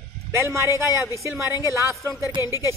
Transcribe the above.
Bell मारेगा या विशिल मारेंगे, लास्ट राउंड करके इंडिकेशन।